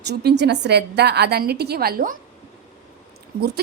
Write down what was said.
చూపించిన శ్రద్ధ, అదన్నిటికీ వాళ్ళు గుర్తు.